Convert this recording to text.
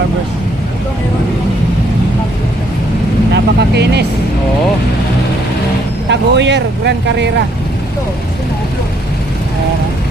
Barbers. Napakakinis. Oo. Tag Heuer Grand Carrera. Ayan.